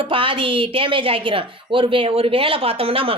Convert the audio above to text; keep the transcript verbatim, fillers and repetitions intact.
பாதி டேமேஜ் ஆக்கிரும். ஒரு வே ஒரு வேலை பார்த்தோம்னா.